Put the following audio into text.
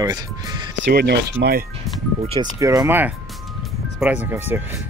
Сегодня вот май, получается 1 мая. С праздником всех.